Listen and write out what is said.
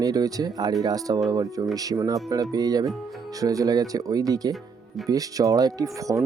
রয়েছে। আর এই রাস্তা বরাবর জমির সীমানা আপনারা পেয়ে যাবেন। সোজা চলে গেছে ওই দিকে বেশ চওড়া একটি ফ্রন্ট।